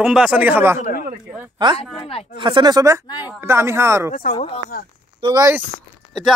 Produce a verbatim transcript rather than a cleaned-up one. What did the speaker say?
কোনোবা আছে নেকি খাবা? হা, খাইছেনে চবে? এতিয়া আমি খাওঁ আৰু। তো গাইছ, এতিয়া।